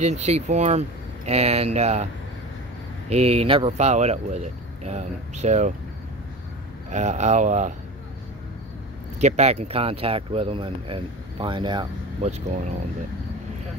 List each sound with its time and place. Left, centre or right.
0.0 s speech: right
3.1 s speech: right
6.9 s speech: right
9.2 s speech: right